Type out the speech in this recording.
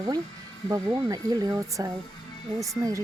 Бавовна і ліоцел. Ось.